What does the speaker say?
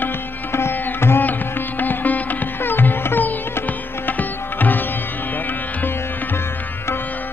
(no speech)